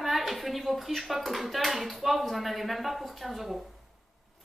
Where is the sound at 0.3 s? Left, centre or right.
Centre.